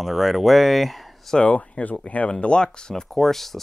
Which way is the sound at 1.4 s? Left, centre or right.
Left.